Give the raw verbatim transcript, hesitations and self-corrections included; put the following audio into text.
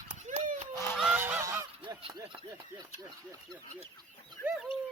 Gel gel gel gel gel gel gel.